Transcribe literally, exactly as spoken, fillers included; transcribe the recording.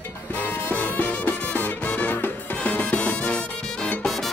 (no speech)